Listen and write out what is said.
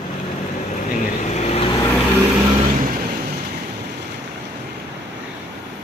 Ini.